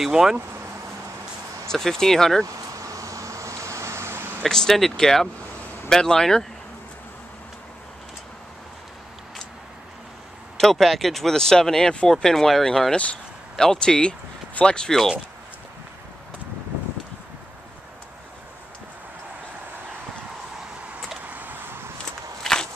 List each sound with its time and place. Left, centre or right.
0.0 s speech: centre
1.7 s speech: centre
2.4 s a sound: right
4.4 s speech: centre
10.6 s speech: centre
12.9 s speech: centre
21.3 s vehicle: right
22.4 s walk: centre